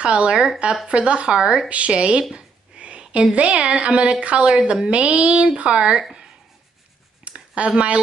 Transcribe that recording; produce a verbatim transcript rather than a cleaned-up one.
Color up for the heart shape. And then I'm gonna color the main part of my